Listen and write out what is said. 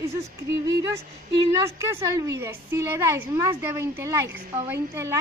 Y suscribiros y no es que os olvidéis, si le dais más de 20 likes o 20 likes.